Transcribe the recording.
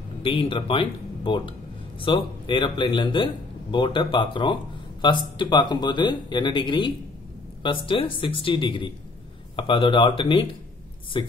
டின்ற point boat. So ஏரோப்ளேன்லேருந்து போட்டை பார்க்குறோம். First பார்க்கும்போது என்ன degree? First 60 degree. அப்போ அதோட ஆல்டர்னேட் 6.